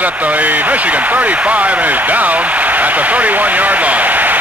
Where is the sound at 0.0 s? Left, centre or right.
Right.